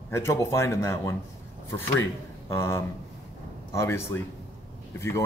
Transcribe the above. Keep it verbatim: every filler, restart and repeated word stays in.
Had trouble finding that one for free. Um, obviously, if you go